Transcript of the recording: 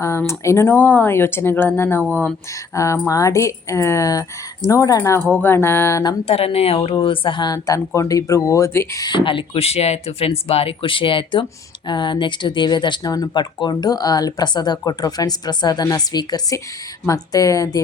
ಏನೇನೋ ಯೋಚನೆಗಳನ್ನು ನಾವು ಮಾಡಿ ನೋಡೋಣ, ಹೋಗೋಣ, ನಮ್ಮ ಥರನೇ ಅವರು ಸಹ ಅಂತ ಅಂದ್ಕೊಂಡು ಇಬ್ಬರು ಹೋದ್ವಿ. ಅಲ್ಲಿ ಖುಷಿ ಆಯಿತು ಫ್ರೆಂಡ್ಸ್, ಭಾರಿ ಖುಷಿ ಆಯಿತು. ನೆಕ್ಸ್ಟ್ ದೇವಿಯ ದರ್ಶನವನ್ನು ಪಡ್ಕೊಂಡು ಅಲ್ಲಿ ಪ್ರಸಾದ ಕೊಟ್ಟರು ಫ್ರೆಂಡ್ಸ್. ಪ್ರಸಾದನ ಸ್ವೀಕರಿಸಿ ಮತ್ತೆ.